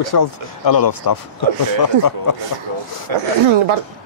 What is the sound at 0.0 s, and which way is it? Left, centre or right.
Speech, left.